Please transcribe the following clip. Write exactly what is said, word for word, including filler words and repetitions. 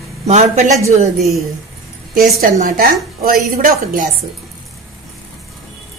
మామిడి పండ్ల జ్యూ అది పేస్ట్ అనమాట. ఇది కూడా ఒక గ్లాసు.